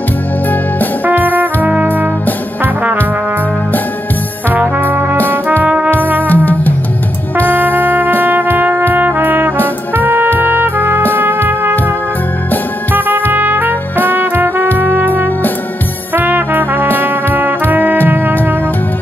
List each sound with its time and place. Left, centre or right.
1.0 s music: right
4.6 s trombone: right
5.6 s music: centre
6.2 s music: left
7.4 s music: right
8.9 s trumpet: right
13.3 s trumpet: right
14.0 s music: right
14.8 s brass instrument: right
16.2 s trombone: right
18.0 s music: right